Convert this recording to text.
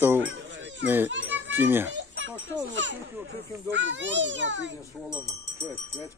Ne, Kimija? Pa što očekujem dobru borbu, znači idem s volom, čovjek.